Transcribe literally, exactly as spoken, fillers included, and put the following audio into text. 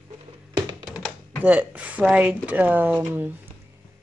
The fried um,